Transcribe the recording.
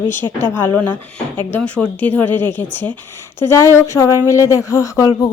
বেশি একটা ভালো না, একদম সর্দি ধরে রেখেছে। তো যাই হোক, সবাই মিলে দেখো গল্প।